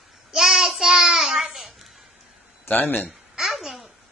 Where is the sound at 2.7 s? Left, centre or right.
Left.